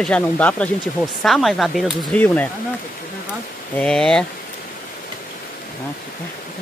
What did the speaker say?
Já não dá pra gente roçar mais na beira dos rios, né? Ah, não, tem que preservar. É. Ah, aqui tá.